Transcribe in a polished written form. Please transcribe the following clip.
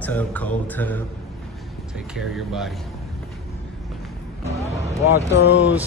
Tub, cold tub. Take care of your body. Walkthroughs.